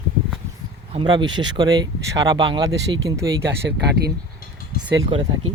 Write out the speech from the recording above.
আমরা বিশেষ করে সারা বাংলাদেশেই কিন্তু এই ঘাসের কাটিং সেল করে থাকি।